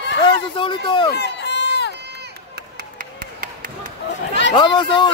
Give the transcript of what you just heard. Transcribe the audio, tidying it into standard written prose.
¡Eso, Saulito! ¡Vamos, Saúl!